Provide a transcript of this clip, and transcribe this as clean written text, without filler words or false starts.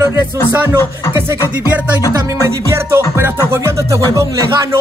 Eres un sano, que sé que divierta, yo también me divierto, pero hasta hueveando este huevón le gano.